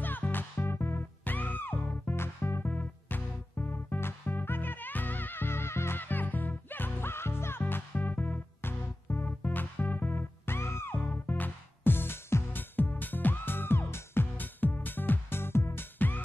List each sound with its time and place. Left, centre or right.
0.0 s music: left
2.7 s music: left
7.9 s music: left
11.0 s music: left
12.5 s music: left